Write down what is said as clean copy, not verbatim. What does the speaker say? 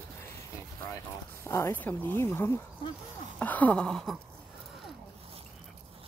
Can't cry home. Oh, it's coming to you, Mum. Oh.